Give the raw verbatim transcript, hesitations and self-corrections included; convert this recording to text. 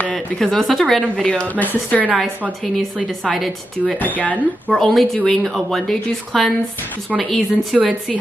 Because it was such a random video. My sister and I spontaneously decided to do it again. We're only doing a one day juice cleanse. Just want to ease into it, see